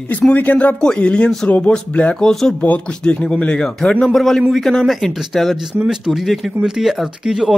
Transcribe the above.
इस मूवी के अंदर आपको aliens, robots, black holes और बहुत कुछ देखने को मिलेगा। थर्ड नंबर वाली मूवी का नाम है इंटरस्टेलर, जिसमें हमें स्टोरी देखने को मिलती है अर्थ की, जो।